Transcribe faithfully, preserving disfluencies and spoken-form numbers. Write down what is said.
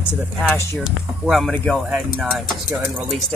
To the pasture where I'm gonna go ahead and uh, just go ahead and release